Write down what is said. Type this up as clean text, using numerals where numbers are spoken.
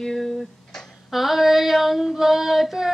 Youth. Our young blood.